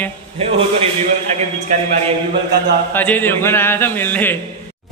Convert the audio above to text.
वो तो विमल खा के पिचकारी मारी है, विमल का तो अजय देवगन आया था मिलने।